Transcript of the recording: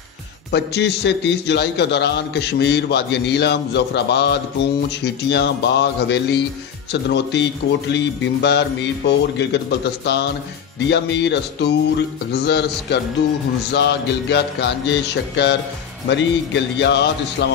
25 से 30 जुलाई के दौरान कश्मीर, वादी नीलम, मुज़फ़्फ़राबाद, पूंछ, हिटियाँ, बाग हवेली, सदनोती, कोटली, भिम्बर, मीरपुर, गिलगित बल्तिस्तान, दियामीर, अस्तूर, गज़र, स्कर्दू, हुंजा, गिलगत, कांजे, शक्कर, मरी, गलियात, इस्लामाबाद।